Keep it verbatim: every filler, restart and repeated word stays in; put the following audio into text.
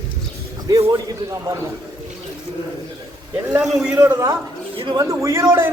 அப்படியே ஓடிக்கிட்டு இருக்கான் பாருங்க. எல்லாமே உயிரோட தான். இது வந்து உயிரோட.